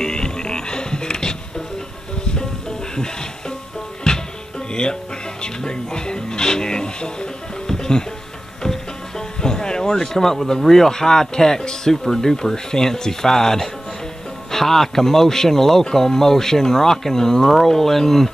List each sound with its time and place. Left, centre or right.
0.0 s music: centre
4.1 s music: centre
5.4 s speech: centre
9.4 s speech: centre